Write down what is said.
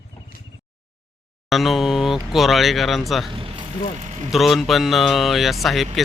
मित्रांनो, कोराळेकरांचा द्रोण पण या साहेब.